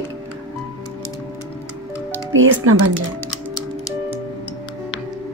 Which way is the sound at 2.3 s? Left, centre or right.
Right.